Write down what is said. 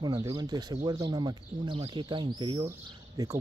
Bueno, anteriormente se guarda una maqueta interior de cómo.